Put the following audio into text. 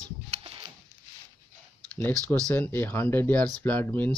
Next question, a 100 years flood means.